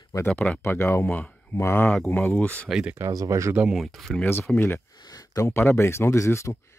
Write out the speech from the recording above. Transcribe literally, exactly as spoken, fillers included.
Vai dar para pagar uma, uma água, uma luz aí de casa, vai ajudar muito. Firmeza, família. Então, parabéns, não desistam.